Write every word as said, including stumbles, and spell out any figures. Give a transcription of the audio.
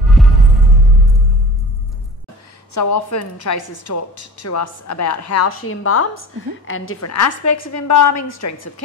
So often Trace has talked to us about how she embalms mm-hmm. and different aspects of embalming, strengths of